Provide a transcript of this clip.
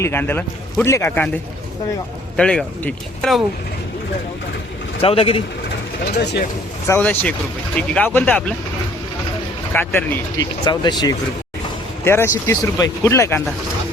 कांद्याला कुठले का कांदे? तळेगाव. ठीक आहे. चला भाऊ, 14 किती? 1401 रुपये. ठीक आहे. गाव कोणतं आपलं? कातरणी. ठीक आहे. 1401 रुपये. 1330 रुपये. कुठला आहे कांदा?